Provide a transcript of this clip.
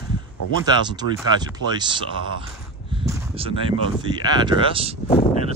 Or 1003 Paget Place is the name of the address. And